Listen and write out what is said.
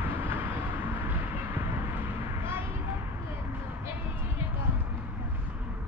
大学園の映画。